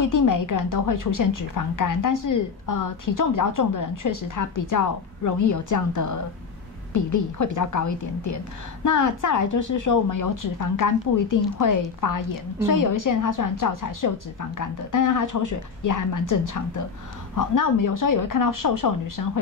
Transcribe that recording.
一定每一个人都会出现脂肪肝，但是体重比较重的人确实他比较容易有这样的比例会比较高一点点。那再来就是说，我们有脂肪肝不一定会发炎，所以有一些人他虽然照起来是有脂肪肝的，但是他抽血也还蛮正常的。好，那我们有时候也会看到瘦瘦女生会。